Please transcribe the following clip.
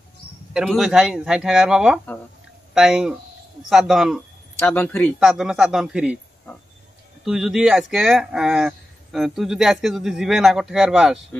এরকম করে ঝাই ঝাই ঠেকার পাবো, তাই চার দহন। চার দহন ফ্রি। তার জন্য চার দহন ফ্রি। তুই যদি আজকে যদি জিবে নাকট ঠেকার বাস।